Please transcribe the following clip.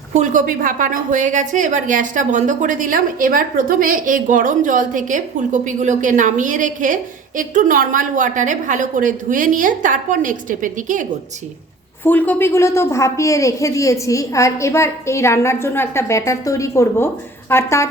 ফুলকপি ভাপানো হয়ে গেছে, এবার গ্যাসটা বন্ধ করে দিলাম। এবার প্রথমে এই গরম জল থেকে ফুলকপিগুলোকে নামিয়ে রেখে একটু নর্মাল ওয়াটারে ভালো করে ধুয়ে নিয়ে তারপর নেক্সট স্টেপের দিকে এগোচ্ছি। ফুলকপিগুলো তো ভাপিয়ে রেখে দিয়েছি, আর এবার এই রান্নার জন্য একটা ব্যাটার তৈরি করব। আর তার